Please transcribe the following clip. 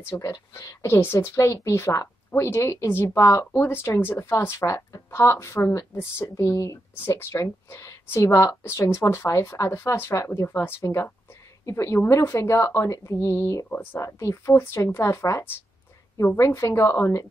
It's all good. Okay, so to play B flat, what you do is you bar all the strings at the first fret apart from the sixth string. So you bar strings 1 to 5 at the first fret with your first finger. You put your middle finger on the, what's that, the fourth string, third fret, your ring finger on